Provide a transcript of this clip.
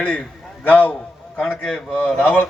ગાવ, કારણ કે રાવળ.